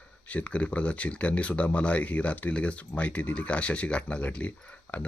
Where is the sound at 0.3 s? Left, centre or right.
Left.